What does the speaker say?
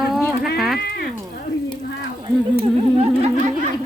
นะคะ